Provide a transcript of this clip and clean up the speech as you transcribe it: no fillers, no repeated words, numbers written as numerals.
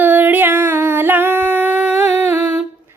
गड्याला.